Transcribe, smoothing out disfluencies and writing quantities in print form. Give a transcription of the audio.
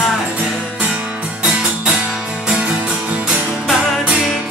My dear.